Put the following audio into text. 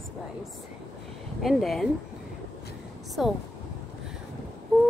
Guys. And then, so,